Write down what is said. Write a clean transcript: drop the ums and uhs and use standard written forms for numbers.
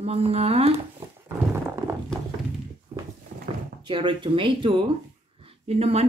Mga cherry tomato. Yun naman.